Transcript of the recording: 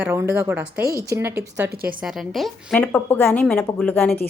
రౌండ్గా కూడా వస్తాయి. ఈ చిన్న టిప్స్ తోటి చేశారంటే మినపప్పు కానీ మినపగుళ్ళు కానీ.